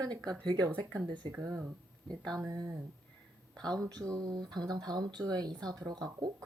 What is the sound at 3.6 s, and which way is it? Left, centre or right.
Speech, right.